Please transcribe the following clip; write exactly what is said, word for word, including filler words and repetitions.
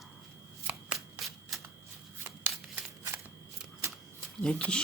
Які